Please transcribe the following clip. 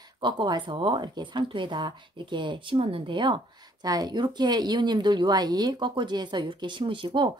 꺾어와서 이렇게 상토에다 이렇게 심었는데요. 자, 이렇게 이웃님들 요 아이 꺾어지에서 이렇게 심으시고.